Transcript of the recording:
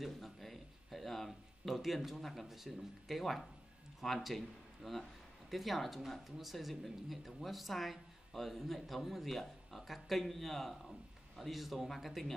Dựng là cái hệ, đầu tiên chúng ta cần phải xây dựng một kế hoạch hoàn chỉnh, đúng không ạ? Tiếp theo là chúng ta xây dựng được những hệ thống website, rồi những hệ thống gì ạ, các kênh digital marketing.